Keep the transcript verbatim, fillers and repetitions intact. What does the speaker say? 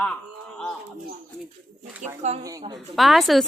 เก็บของ ป้าซื้อ.